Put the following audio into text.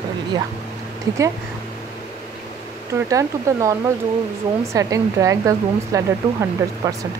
कर लिया, ठीक है। To return to the normal zoom setting, drag the zoom slider to 100%।